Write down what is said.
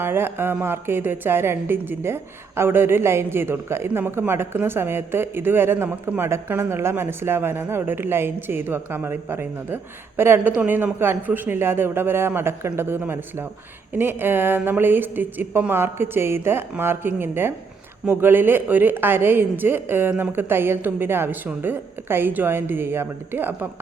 താഴെ മാർക്ക് ചെയ്ത് വെച്ച ആ 2 ഇഞ്ചിന്റെ അവിടെ ഒരു ലൈൻ ചെയ്ത് കൊടുക്കുക. ഇത് നമുക്ക് മടക്കുന്ന സമയത്ത് ഇതുവരെ നമുക്ക് മടക്കണം എന്നുള്ള മനസ്സിലാവാനാണ് അവിടെ ഒരു ലൈൻ ചെയ്ത് വെക്കാൻ പറയുന്നത്. അപ്പോൾ രണ്ട് തുണിയും നമുക്ക് കൺഫ്യൂഷൻ ഇല്ലാതെ എവിടെ വരെ മടക്കേണ്ടത് എന്ന് മനസ്സിലാവും. ഇനി നമ്മൾ ഈ സ്റ്റിച്ച് ഇപ്പം മാർക്ക് ചെയ്ത മാർക്കിങ്ങിന്റെ മുകളിൽ ഒരു അര ഇഞ്ച് നമുക്ക് തയ്യൽ തുമ്പിന് ആവശ്യമുണ്ട് കൈ ജോയിൻറ്റ് ചെയ്യാൻ വേണ്ടിയിട്ട്. അപ്പം